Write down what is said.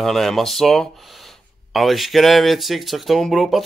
Maso a veškeré věci, co k tomu budou patřit.